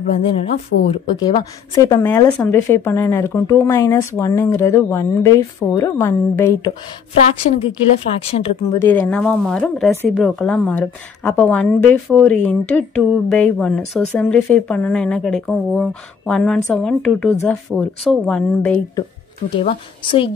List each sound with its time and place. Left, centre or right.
0.0 s speech: left
8.6 s speech: centre
19.5 s speech: centre